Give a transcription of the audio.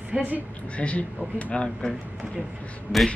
3시? 3시? 오케이. 아, 그래. 오케이. 4시.